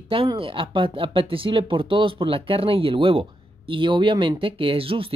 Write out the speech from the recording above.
Tan apetecible por todos por la carne y el huevo. Y obviamente que es rústico.